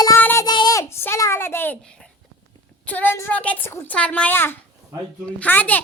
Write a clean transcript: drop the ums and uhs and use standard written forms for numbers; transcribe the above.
Şelale değil. Şelale değil. Turuncu roketi kurtarmaya. Haydi turuncu. Hadi.